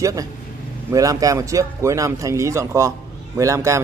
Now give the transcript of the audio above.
Chiếc này, 15k một chiếc, cuối năm thanh lý dọn kho, 15k.